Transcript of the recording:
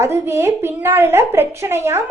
அதுவே பின்னால பிரச்சனையா.